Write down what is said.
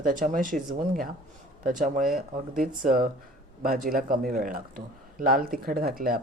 त्याच्यामुळे शिजवून घ्या, त्याच्यामुळे अगदीच भाजीला कमी वेळ लागतो. लाल तिखट घातलं आहे.